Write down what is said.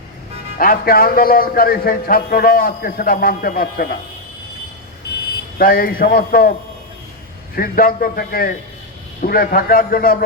আজকে আন্দোলনকারী সেই ছাত্ররাও আজকে সেটা মানতে পারছে না। তাই এই সমস্ত সিদ্ধান্ত থেকে দূরে থাকার জন্য আমরা।